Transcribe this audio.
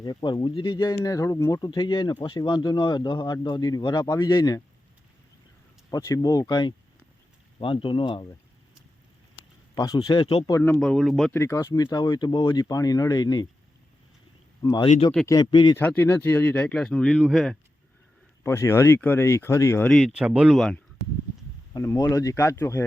એકવાર ઉજરી જાય ને થોડુંક મોટું થઈ જાય ને પછી વાંધો ન આવે. 8-10 દીની વરાપ આવી જાય ને પછી બહુ કાંઈ વાંધો ન આવે. પાછું છે 54 નંબર, ઓલું 32 અસ્મિતા હોય તો બહુ હજી પાણી નડે નહીં. આમાં હજી જો કે ક્યાંય પીરી થતી નથી, હજી તો ક્લાસનું લીલું છે. પછી હરી કરે એ ખરી, હરી ઈચ્છા બલવાન. અને મોલ હજી કાચો છે.